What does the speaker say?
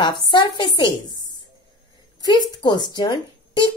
Rough surfaces. Fifth question, tick.